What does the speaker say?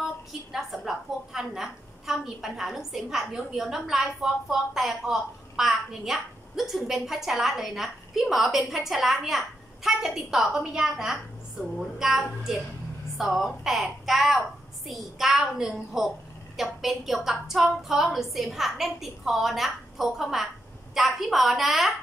อคิดนะสำหรับพวกท่านนะ ถ้ามีปัญหาเรื่องเสมหะเหนียวเหนียวน้ำลายฟองฟองแตกออกปากอย่างเงี้ยนึกถึงเบญพัชระเลยนะ พี่หมอเบญพัชระเนี่ย ถ้าจะติดต่อก็ไม่ยากนะ 097 289 4916 จะเป็นเกี่ยวกับช่องท้องหรือเสมหะแน่นติดคอนะ โทรเข้ามา จากพี่หมอนะ